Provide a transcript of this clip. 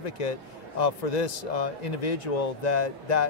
Advocate for this individual that